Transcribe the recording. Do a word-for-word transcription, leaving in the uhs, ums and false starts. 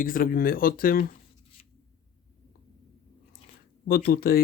Zrobimy o tym, bo tutaj.